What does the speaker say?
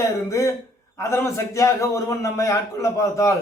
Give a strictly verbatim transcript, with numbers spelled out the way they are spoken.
இருந்து அதர்ம சக்தியாக ஒருவன் நம்மை ஆட்கொள்ள பார்த்தால்.